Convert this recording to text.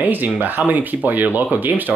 Amazing, but how many people at your local game store